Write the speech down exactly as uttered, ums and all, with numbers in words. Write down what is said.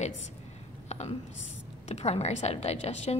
It's um, the primary site of digestion.